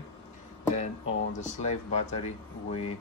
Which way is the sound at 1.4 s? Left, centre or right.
Left.